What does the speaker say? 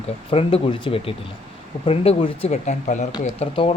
Front കുഴിച്ച് വെട്ടിയിട്ടില്ല. അപ്പോൾ front കുഴിച്ച് വെട്ടാൻ പലർക്കും എത്രത്തോളം